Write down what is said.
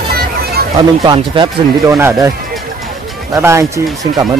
Thôi Minh Toàn cho phép dừng video này ở đây. Bye bye anh chị, xin cảm ơn.